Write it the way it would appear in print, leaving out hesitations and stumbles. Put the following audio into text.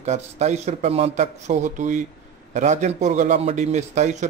कर 2700 रुपये मन तक फ़रोख्त हुई। राजनपुर गला मंडी में 2700।